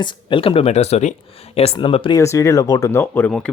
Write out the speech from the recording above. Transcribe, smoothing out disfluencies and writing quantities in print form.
Welcome to Metro Story. Yes, நம்ம previous வீடியோவில் போட்டிருந்தோம் ஒரு முக்கிய.